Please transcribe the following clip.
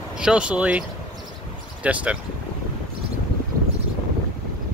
Socially distant.